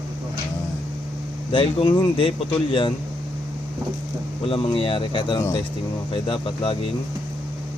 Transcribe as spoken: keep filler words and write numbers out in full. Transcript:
Ah. Dahil kung hindi, putol yan, walang mangyayari kahit anong Oo. testing mo. Kaya dapat laging.